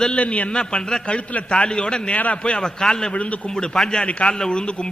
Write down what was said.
முதல்ல நீ என்ன பண்ற, கழுத்துல தாலியோட நேரா போய் அவ காலில் விழுந்து கும்பிடு, பாஞ்சாலி காலில் விழுந்து கும்பிடு.